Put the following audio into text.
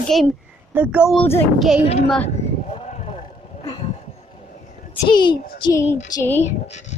Game, the Golden Gamer. TGG.